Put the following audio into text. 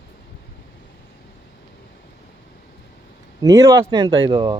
ನೀರು ವಾಸನೆ ಅಂತ ಇದು.